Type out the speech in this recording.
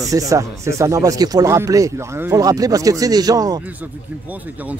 C'est ça, c'est ça. Non, parce qu'il faut le rappeler. Faut le rappeler parce que tu sais, les gens. Lui, le seul truc qui me prend, c'est 45.